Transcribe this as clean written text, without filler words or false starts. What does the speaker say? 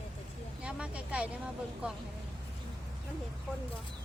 อย่ามาไกลๆได้มาเบิ่งกล่องให้แหน่มันเห็นคนบ่